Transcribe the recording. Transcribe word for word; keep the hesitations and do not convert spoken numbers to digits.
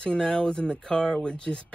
Hours in the car with just